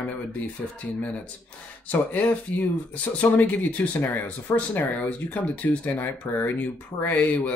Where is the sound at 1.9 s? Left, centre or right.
Centre.